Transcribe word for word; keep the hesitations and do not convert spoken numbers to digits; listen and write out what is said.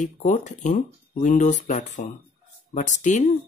Code in Windows platform, but still.